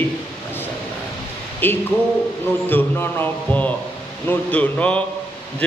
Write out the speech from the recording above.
Wasallam. Iku nuduhno napa? Nuduhno.